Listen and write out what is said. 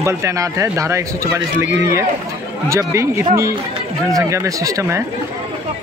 बल तैनात है, धारा 144 लगी हुई है। जब भी इतनी जनसंख्या में सिस्टम है।